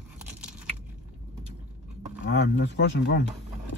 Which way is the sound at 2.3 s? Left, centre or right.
Left.